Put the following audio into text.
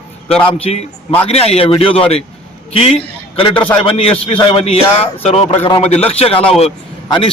तर आमची मागणी आहे या व्हिडिओद्वारे की कलेक्टर साहेबांनी, SP साहेबांनी या सर्व प्रकरणामध्ये लक्ष घालावं आणि.